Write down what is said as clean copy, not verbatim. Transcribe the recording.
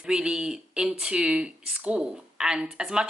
really into school. And as much